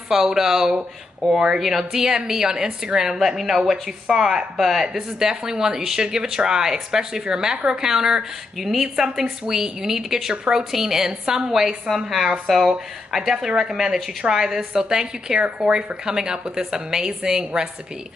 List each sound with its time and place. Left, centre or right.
0.1 s speech: centre
1.2 s speech: centre
1.6 s speech: centre